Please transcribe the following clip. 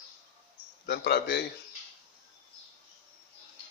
Dando para ver aí.